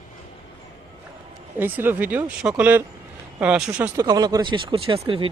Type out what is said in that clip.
এই ছিল ভিডিও। সকলের সুস্বাস্থ্য কামনা করে শেষ করছি আজকের ভিডিও।